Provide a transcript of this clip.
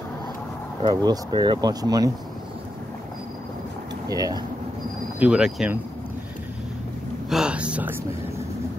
Or I will spare a bunch of money. Yeah. Do what I can. Sucks, man.